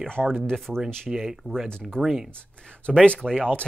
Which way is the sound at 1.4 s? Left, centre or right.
Right.